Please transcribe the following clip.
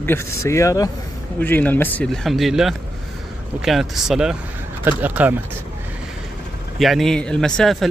وقفت السيارة وجينا المسجد الحمد لله، وكانت الصلاة قد أقامت. يعني المسافة.